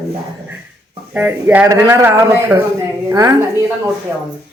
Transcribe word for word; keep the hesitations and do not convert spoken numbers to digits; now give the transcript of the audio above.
ಎರಡು ದಿನ ಆಗ್ಬೇಕು. ನೀನ ನೋಡ್ತೀಯ ಅವನ್ನ.